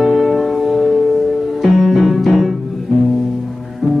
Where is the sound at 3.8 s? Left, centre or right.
Centre.